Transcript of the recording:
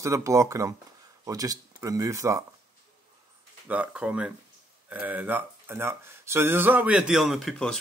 Instead of blocking them, we'll just remove that comment. That and that. So there's that way of dealing with people as